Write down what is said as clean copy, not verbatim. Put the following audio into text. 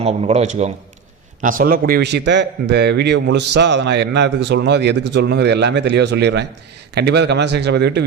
அப்படின்னு கூட வச்சுக்கோங்க. நான் சொல்லக்கூடிய விஷயத்த இந்த வீடியோ முழுசாக அதை நான் என்ன அதுக்கு சொல்லணும், அது எதுக்கு சொல்லணுங்கிறது எல்லாமே தெளிவாக சொல்லிடுறேன். கண்டிப்பாக அதை கமெண்ட் செக்ஷன் பதிவிட்டு.